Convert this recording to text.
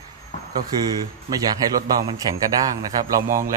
ก็คือไม่อยากให้รถเบามันแข็งกระด้างนะครับ เรามอง